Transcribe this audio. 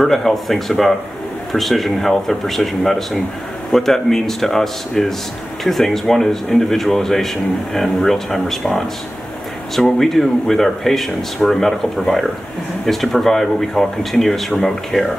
Virta Health thinks about precision health or precision medicine, what that means to us is two things. One is individualization and real-time response. So what we do with our patients, we're a medical provider, is to provide what we call continuous remote care.